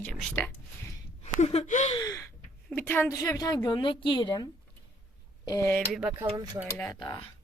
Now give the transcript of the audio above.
İşte. Bir tane de şöyle bir tane gömlek giyerim. Bir bakalım şöyle daha.